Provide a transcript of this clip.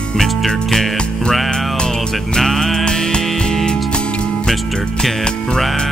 Mr. Cat growls at night. Mr. Cat growls.